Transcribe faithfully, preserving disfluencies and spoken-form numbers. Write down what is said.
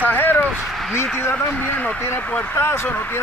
Pasajeros, nítida también, no tiene puertazo, no tiene